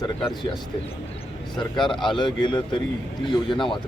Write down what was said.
सरकारची असते. सरकार आलं गेलं तरी ती योजना मात्र.